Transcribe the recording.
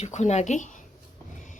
কিছুক্ষণ আগেই।